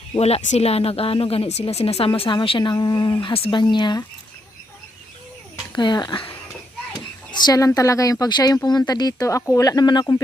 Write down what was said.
Wala sila nag-ano, gani sila, sinasama-sama siya ng husband niya. Kaya siya lang talaga yung pag siya yung pumunta dito, ako wala naman akong.